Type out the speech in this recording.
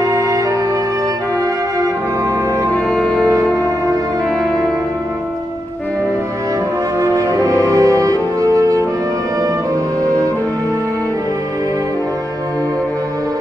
(no speech)